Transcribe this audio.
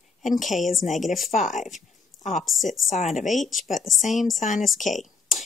and k is negative 5. Opposite sign of h, but the same sign as k.